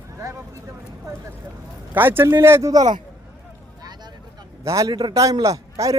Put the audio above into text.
काय चाललेली आहे दुधाला? 10 लिटर टाइमला. काय?